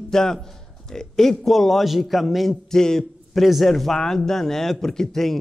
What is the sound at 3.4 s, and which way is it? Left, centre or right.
A man's voice, centre.